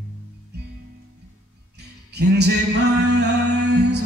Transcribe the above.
Can take my eyes.